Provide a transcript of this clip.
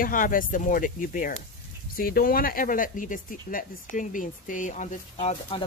Harvest, the more that you bear. So you don't want to ever let the string beans stay on the